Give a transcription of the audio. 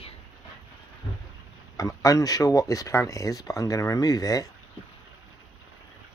I'm unsure what this plant is, but I'm going to remove it.